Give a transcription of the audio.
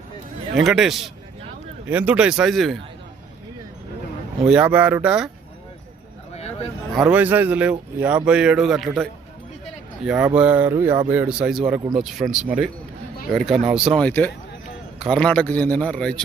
వెంకటేష్, ఎంత ఉంటాయి సైజు ఇవి? ఓ 56 60 సైజు లేవు, 57 అట్లుంటాయి. 56, 57 సైజు వరకు ఉండొచ్చు ఫ్రెండ్స్. మరి ఎవరికైనా అవసరం అయితే కర్ణాటక చెందిన రైతు.